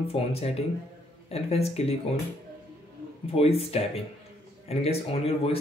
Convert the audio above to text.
Phone setting and first click on voice typing. And guys, on your voice